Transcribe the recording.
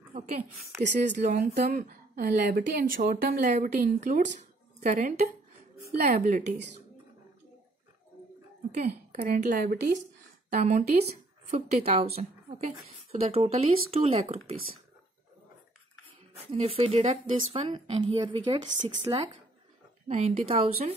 Okay, this is long term liability, and short term liability includes current liabilities. Okay, current liabilities, the amount is 50,000. Okay, so the total is 2 lakh rupees. And if we deduct this one, and here we get 6,90,000.